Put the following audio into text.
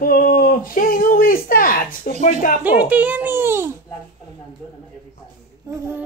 Shane, who is that? Super Gapo. Dirty yan eh.